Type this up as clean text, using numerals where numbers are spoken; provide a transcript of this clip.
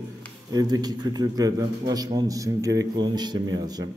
Evdeki kötülüklerden ulaşmanız için gerekli olan işlemi yazacağım.